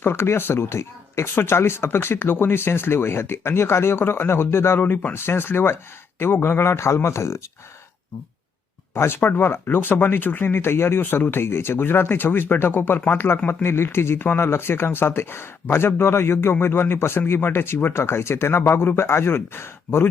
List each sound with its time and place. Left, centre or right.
0.0 s speech: left
9.0 s speech: left